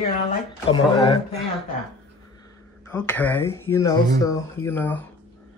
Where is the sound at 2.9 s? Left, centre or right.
Centre.